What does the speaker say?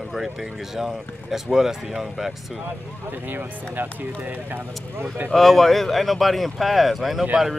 Great thing is young, as well as the young backs too. Did anyone stand out to you today? Kind of the work they put in? Well, ain't nobody in pass. Ain't nobody.